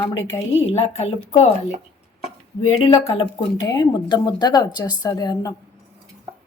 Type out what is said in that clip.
మామిడికాయ ఇలా కలుపుకోవాలి. వేడిలో కలుపుకుంటే ముద్ద ముద్దగా వచ్చేస్తుంది అన్నం.